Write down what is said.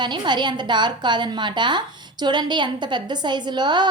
కానీ మరీ అంత డార్క్ కాదనమాట. చూడండి ఎంత పెద్ద సైజులో.